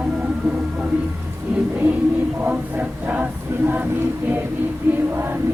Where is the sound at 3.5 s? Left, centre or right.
Right.